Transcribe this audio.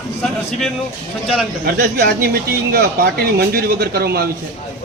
શિબિરનું સંચાલન કર્યું. હરદાસભાઈ, આજની મિટિંગ પાર્ટીની મંજૂરી વગર કરવામાં આવી છે.